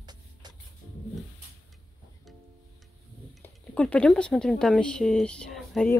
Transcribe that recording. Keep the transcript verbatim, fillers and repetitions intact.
Ликуль, пойдем посмотрим, там еще есть орех.